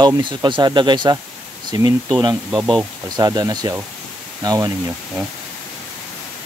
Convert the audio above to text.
Ni sa kalsada guys ha. Simento ng ibabaw, kalsada na siya oh. Nawa ninyo oh.